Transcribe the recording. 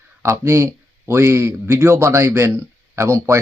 আপনি ওই ভিডিও বানাইবেন এবং